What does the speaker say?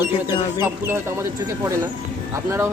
খেতে হবে। সবগুলো হয়তো আমাদের চোখে পড়ে না, আপনারাও।